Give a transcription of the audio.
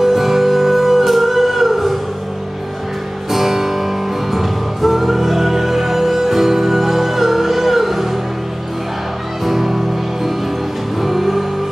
(no speech)